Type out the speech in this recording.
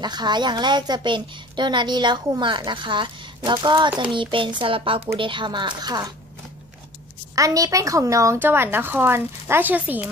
นะคะ อย่างแรกจะเป็นโดนัทลีลาคุมะนะคะ แล้วก็จะมีเป็นซาลาเปากูเดทามะค่ะ อันนี้เป็นของน้องจังหวัดนครราชสี